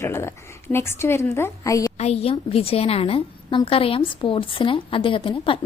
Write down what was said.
Next വരുന്നത് IM വിജയനാണ്. നമുക്കറിയാം, സ്പോർട്സിന് അദ്ദേഹത്തിന്.